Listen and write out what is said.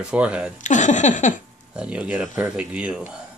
Forehead. Then you'll get a perfect view.